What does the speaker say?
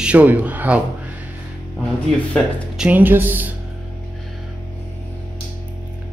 Show you how the effect changes.